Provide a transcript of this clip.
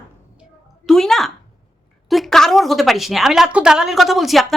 তুই না, তুই কারোর হতে পারিস না। আমি লাতখোর দালালের কথা বলছি, আপনার।